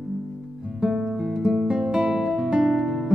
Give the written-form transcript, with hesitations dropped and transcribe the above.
(no speech)